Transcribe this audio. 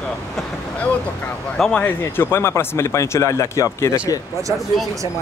É outro carro, vai. Dá uma resinha, tio. Põe mais pra cima ali pra gente olhar ele daqui, ó. Porque daqui... Pode deixar comigo o fim de semana.